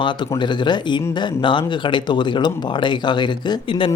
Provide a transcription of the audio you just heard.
பார்த்து கொண்டிருக்கிற இந்த 4 கடை தொகுதிகளும் வாடகைக்காக இருக்குது. இந்த